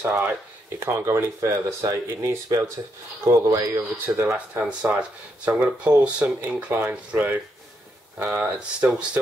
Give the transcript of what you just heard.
Tight, it can't go any further, so it needs to be able to go all the way over to the left hand side. So I'm going to pull some Inkline through. It's still